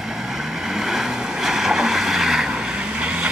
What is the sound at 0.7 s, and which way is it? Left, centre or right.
Vehicle, centre.